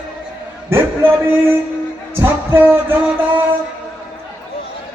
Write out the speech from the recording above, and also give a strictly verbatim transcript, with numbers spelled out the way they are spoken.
বিপ্লবী ছাত্র জনতা।